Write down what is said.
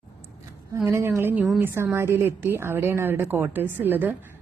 അങ്ങനെ ഞങ്ങൾ ന്യൂ മിസാമാരിയിലെത്തി. അവിടെയാണ് അവരുടെ ക്വാർട്ടേഴ്സ് ഉള്ളത്.